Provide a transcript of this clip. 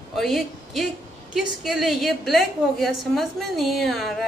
और ये किसके लिए ये ब्लैक हो गया, समझ में नहीं आ रहा।